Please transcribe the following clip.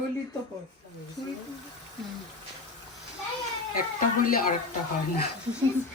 হইলেই তো হয়। একটা হইলে আরেকটা হয় না।